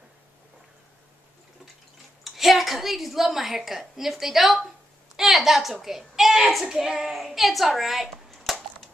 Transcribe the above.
Haircut. Ladies love my haircut. And if they don't, that's okay. It's okay. It's alright.